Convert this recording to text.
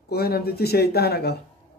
Qohe namtichi sheeyxaana qaba.